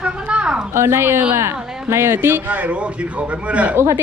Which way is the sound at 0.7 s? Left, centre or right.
Right.